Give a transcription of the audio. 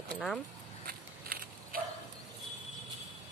Vietnam.